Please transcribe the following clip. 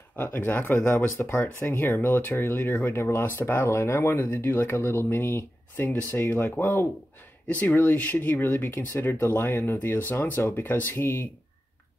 Exactly, that was the part thing here, military leader who had never lost a battle. And I wanted to do like a little mini thing to say, like, well, should he really be considered the Lion of the Isonzo? Because he